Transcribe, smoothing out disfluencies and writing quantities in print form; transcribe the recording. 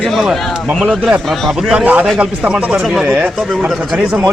మమ్మల్ని వద్దులే, ప్రభుత్వానికి ఆదాయం కల్పిస్తామంటున్నారు మీరే. మరి కనీసం.